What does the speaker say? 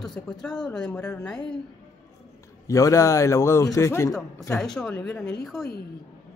Secuestrado, lo demoraron a él. Y ahora el abogado de ustedes, ¿quién? O sea, ellos le violan el hijo y.